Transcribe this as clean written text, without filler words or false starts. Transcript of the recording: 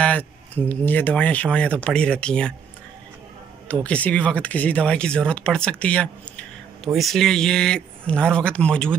ये दवाइयाँ शवाइयाँ तो पड़ी रहती हैं, तो किसी भी वक्त किसी दवाई की ज़रूरत पड़ सकती है, तो इसलिए ये हर वक्त मौजूद।